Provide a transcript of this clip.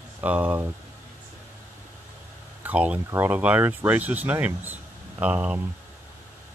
Calling coronavirus racist names.